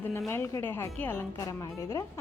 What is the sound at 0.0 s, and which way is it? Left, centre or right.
Speech, centre.